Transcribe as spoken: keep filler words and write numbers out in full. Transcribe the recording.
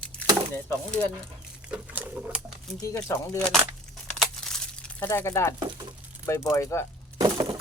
เนี่ยสองเดือน บางทีก็สองเดือน ถ้าได้กระดาษ บ่อยๆก็